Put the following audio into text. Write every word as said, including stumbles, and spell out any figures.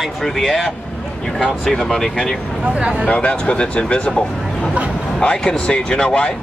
Through the air. You can't see the money, can you? No, that's because it's invisible. I can see, do you know why?